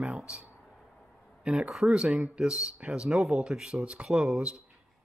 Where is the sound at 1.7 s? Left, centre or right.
Centre.